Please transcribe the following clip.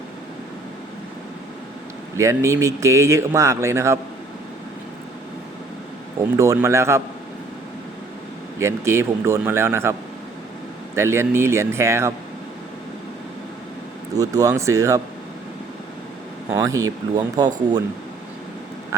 เหรียญนี้มีเก๊เยอะมากเลยนะครับ ผมโดนมาแล้วครับ เหรียญเก๊ผมโดนมาแล้วนะครับ แต่เหรียญนี้เหรียญแท้ครับ ดูตัวหนังสือครับ หอหีบหลวงพ่อคูณ